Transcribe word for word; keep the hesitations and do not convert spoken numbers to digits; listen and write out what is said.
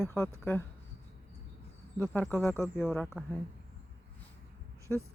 Piechotkę do parkowego biura, kochani. Wszystko.